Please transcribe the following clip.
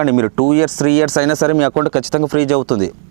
మీరు 2 years 3 years అయినా సరే మీ అకౌంట్ ఖచ్చితంగా ఫ్రీజ్ అవుతుంది.